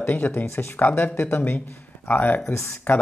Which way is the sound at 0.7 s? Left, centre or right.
Left.